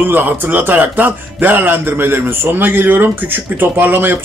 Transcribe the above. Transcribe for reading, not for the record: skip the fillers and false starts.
Bunu da hatırlataraktan değerlendirmelerimin sonuna geliyorum. Küçük bir toparlama yapacağım.